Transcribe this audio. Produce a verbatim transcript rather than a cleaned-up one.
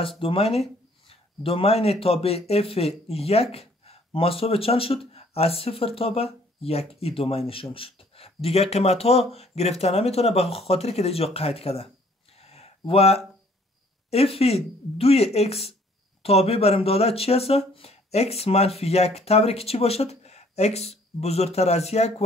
پس domain domain تابع f یک مساوی چند شد؟ از صفر تا به یک. ای domain شون شد. دیگه قیمت ها گرفته نمی‌تونه به خاطر که اینجا قید کرده. و f دوی x تابع برم داده چی هست؟ x منفی یک، طوری که چی باشد؟ x بزرگتر از یک.